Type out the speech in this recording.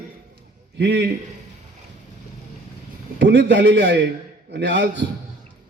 ही पुनीत झालेली आहे आणि आज.